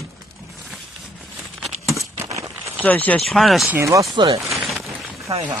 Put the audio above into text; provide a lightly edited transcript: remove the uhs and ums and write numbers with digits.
这些全是新螺丝的，看一下。